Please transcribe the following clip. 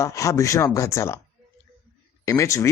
हा भीषण अपघात झाला. MH.